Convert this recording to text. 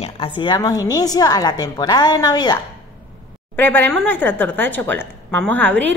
Así damos inicio a la temporada de Navidad. Preparemos nuestra torta de chocolate. Vamos a abrir